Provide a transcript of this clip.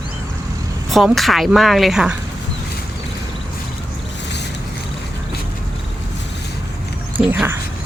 พร้อมขายมากเลยค่ะ นี่ค่ะ